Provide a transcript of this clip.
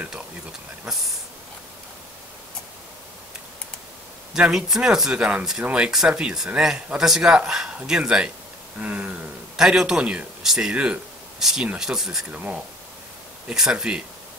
るということになります。じゃあ3つ目の通貨なんですけども、XRP ですよね。私が現在大量投入している資金の一つですけども、XRP。